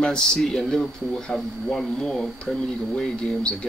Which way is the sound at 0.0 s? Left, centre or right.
Centre.